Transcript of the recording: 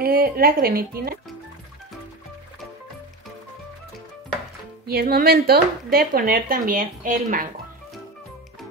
La grenetina. Y es momento de poner también el mango.